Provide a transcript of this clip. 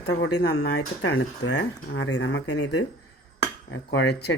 പൊടി നന്നായിട്ട് തണുത്തു ആറി. നമുക്കിനിത് കുഴച്ചെടുക്കാം.